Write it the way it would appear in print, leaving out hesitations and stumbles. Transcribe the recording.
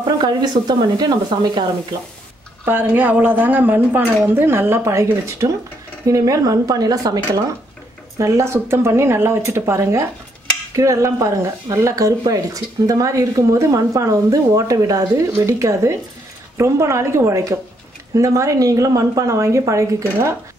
அப்புறம் கழுவி சுத்தம் பண்ணிவிட்டு நம்ம சமைக்க ஆரம்பிக்கலாம். பாருங்கள், அவ்வளோதாங்க. மண்பானை வந்து நல்லா பழகி வச்சுட்டோம். இனிமேல் மண்பானையில் சமைக்கலாம். நல்லா சுத்தம் பண்ணி நல்லா வச்சுட்டு பாருங்கள். கீழெல்லாம் பாருங்கள், நல்லா கருப்பாயிடுச்சு. இந்த மாதிரி இருக்கும்போது மண்பானை வந்து ஓட்டை விடாது, வெடிக்காது, ரொம்ப நாளைக்கு உழைக்கும். இந்த மாதிரி நீங்களும் மண்பானை வாங்கி பழகிக்கோங்க.